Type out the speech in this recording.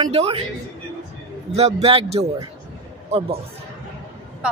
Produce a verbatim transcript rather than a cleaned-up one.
Door, the back door, or both?